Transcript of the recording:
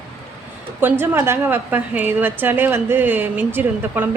கொஞ்சமாக தாங்க வைப்பேன். இது வச்சாலே வந்து மிஞ்சிடும் இந்த குழம்பு.